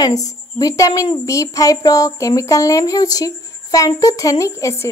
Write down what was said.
Friends, vitamin B5ର chemical name ହେଉଛି pantothenic acid.